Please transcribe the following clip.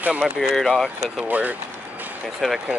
Cut my beard off because of work. They said I couldn't.